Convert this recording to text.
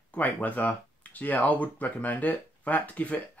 Great weather. So yeah, I would recommend it. If I had to give it